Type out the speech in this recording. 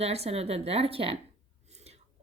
Ödersen öde derken.